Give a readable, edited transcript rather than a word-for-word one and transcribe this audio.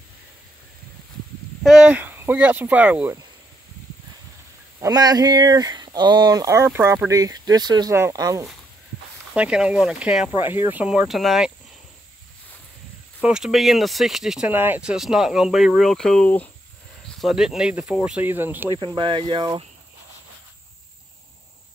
Yeah, we got some firewood. I'm out here on our property. This is, I'm thinking I'm going to camp right here somewhere tonight. Supposed to be in the 60s tonight, so it's not going to be real cool. So I didn't need the 4-season sleeping bag, y'all.